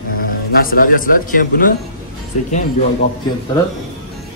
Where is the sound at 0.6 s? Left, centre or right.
Left.